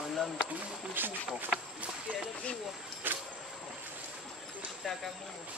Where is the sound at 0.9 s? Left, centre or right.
Right.